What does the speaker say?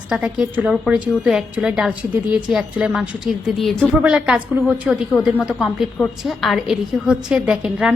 থাকে চুলার উপরে, যেহেতু এক চুলায় ডাল সিদ্ধ দিয়েছি, এক চুলায় মাংস সিদ্ধ দিয়েছি। দুপুরবেলার কাজগুলো হচ্ছে ওদিকে ওদের মতো কমপ্লিট করছে। আর এদিকে হচ্ছে দেখেন।